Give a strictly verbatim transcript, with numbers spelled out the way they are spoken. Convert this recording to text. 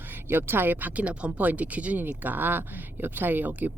옆차의 바퀴나 범퍼 이제 기준이니까 옆차에 여기.